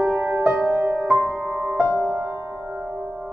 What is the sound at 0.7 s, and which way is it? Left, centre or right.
Music, right.